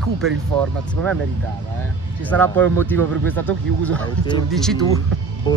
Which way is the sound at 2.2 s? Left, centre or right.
Centre.